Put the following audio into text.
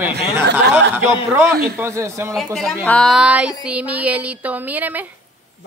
Yo pro, entonces hacemos las cosas bien. Ay, sí, Miguelito, míreme.